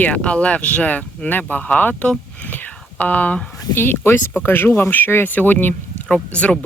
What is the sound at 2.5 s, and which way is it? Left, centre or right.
Whispering, left.